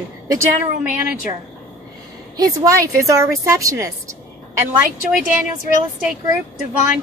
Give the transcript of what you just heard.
The general manager. His wife is our receptionist. And like Joy Daniels Real Estate Group, Devon